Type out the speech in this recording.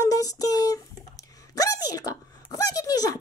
Радости. Карамелька, хватит лежать.